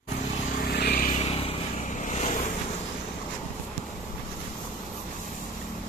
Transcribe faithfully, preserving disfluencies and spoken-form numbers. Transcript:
(no speech)